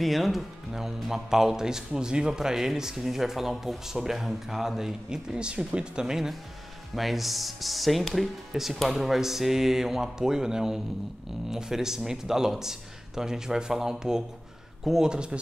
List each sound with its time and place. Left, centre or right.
0.0 s speech: centre